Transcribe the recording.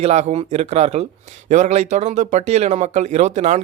இருக்கிறார்கள். இவர்களை தொடர்ந்து பட்டியலின மக்கள் 24.